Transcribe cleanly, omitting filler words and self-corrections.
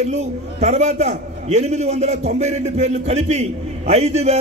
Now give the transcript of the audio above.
తర్వాత 892 పేర్లు కలిపి 5,000.